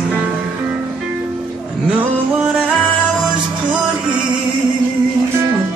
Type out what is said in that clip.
I know what I was put here.